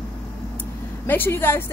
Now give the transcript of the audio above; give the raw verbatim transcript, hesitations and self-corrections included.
Make sure you guys stay.